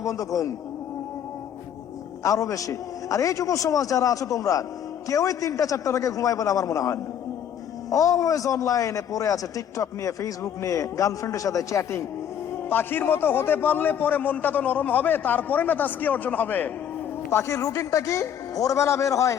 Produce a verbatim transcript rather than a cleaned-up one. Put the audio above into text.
পর্যন্ত ঘুম, আরো বেশি। আর এই যুব সমাজ যারা আছো তোমরা, কেউই তিনটা চারটার আগে ঘুমায় বলে আমার মনে হয় না। অলওয়েজ অনলাইনে পড়ে আছে, টিকটক নিয়ে, ফেসবুক নিয়ে, গার্লফ্রেন্ডের সাথে চ্যাটিং। পাখির মতো হতে পারলে পরে মনটা তো নরম হবে, তারপরে না তাজকিয়া অর্জন হবে। পাখির রুটিনটা কি? ভোরবেলা বের হয়।